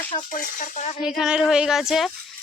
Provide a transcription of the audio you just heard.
সব পরিষ্কার করা এখানের হয়ে গেছে।